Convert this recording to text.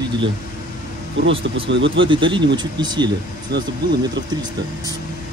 Видели? Просто посмотри. Вот в этой долине мы чуть не сели. У нас тут было метров 300.